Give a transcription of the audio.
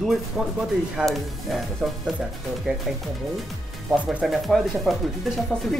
Duas, quantas raras? É, então tá certo. Então, é em comum. Posso mostrar minha foil ou deixar foil por último? Deixar foil por último.